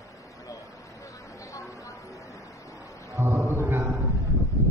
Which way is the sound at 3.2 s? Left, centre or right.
Right.